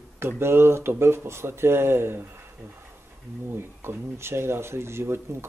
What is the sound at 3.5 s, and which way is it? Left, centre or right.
Speech, right.